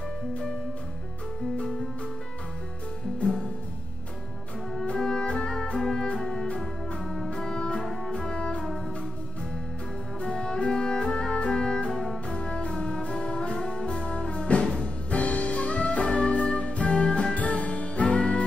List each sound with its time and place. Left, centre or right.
4.8 s music: left
10.2 s music: centre
12.3 s music: left